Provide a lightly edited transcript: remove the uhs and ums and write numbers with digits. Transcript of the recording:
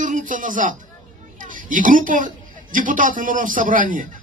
Вернуться назад. И группа депутатов в Народном собрании.